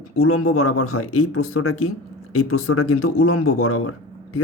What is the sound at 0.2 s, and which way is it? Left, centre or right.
Speech, left.